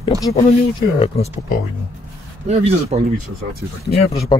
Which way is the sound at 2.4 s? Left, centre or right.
Right.